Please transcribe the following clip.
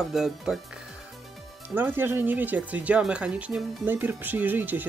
Tak. Nawet jeżeli nie wiecie, jak coś działa mechanicznie, najpierw przyjrzyjcie się.